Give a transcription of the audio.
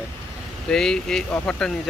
তো এই অফারটা নিয়ে।